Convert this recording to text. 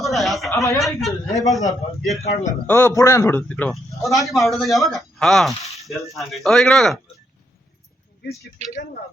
नाही बस झालं. एक काढला ना. ओ, पुढे या ना थोडं तिकडे बघा. हा, ओ, इकडे बघा.